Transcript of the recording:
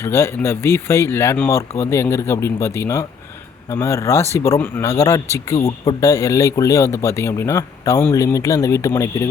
இந்த V5 landmark வந்து எங்கே இருக்குது அப்படின்னு பார்த்தீங்கன்னா, நம்ம ராசிபுரம் நகராட்சிக்கு உட்பட்ட எல்லைக்குள்ளேயே வந்து பார்த்திங்க அப்படின்னா டவுன் லிமிட்டில் அந்த வீட்டுமனை பிரிவு.